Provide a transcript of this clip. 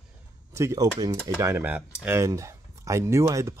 to open a Dynamap, and I knew I had to